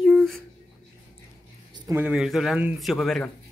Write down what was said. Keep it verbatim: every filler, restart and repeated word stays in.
Como el de mi bonito lancio, pe verga.